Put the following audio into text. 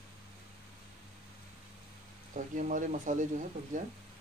ताकि हमारे मसाले जो हैं पक जाएं।